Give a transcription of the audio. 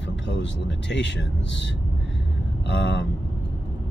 Imposed limitations.